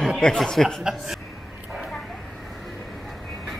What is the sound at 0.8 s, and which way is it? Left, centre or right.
Speech, centre.